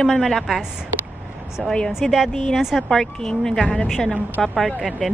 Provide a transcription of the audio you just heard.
Naman malakas. So, ayun. Si Daddy nasa parking. Naghahanap siya ng papark and then